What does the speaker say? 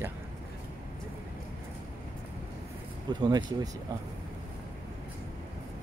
不同的休息啊。